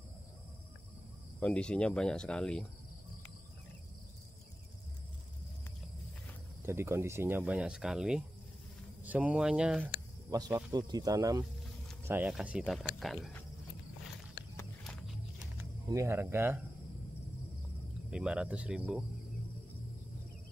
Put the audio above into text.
Kondisinya banyak sekali. Jadi kondisinya banyak sekali. Semuanya pas waktu ditanam saya kasih tatakan. Ini harga 500.000.